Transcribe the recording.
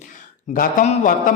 గతం.